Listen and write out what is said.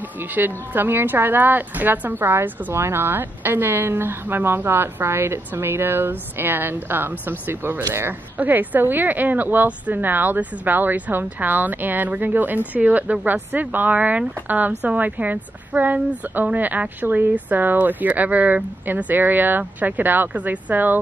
You should come here and try that. I got some fries because why not? And then my mom got fried tomatoes and some soup over there. Okay, so we are in Wellston now. This is Valerie's hometown, and we're gonna go into the Rusted Barn. Some of my parents' friends own it actually, so if you're ever in this area, check it out because they sell